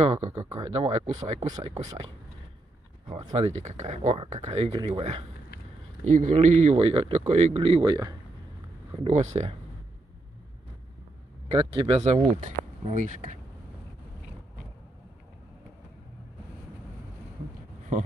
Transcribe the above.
Какая. Давай, кусай, кусай, кусай. Вот, смотрите, какая. О, какая игривая. Игривая, такая игривая. Хорошая. Как тебя зовут, малышка?